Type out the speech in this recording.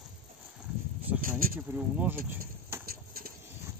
Сохранить и приумножить.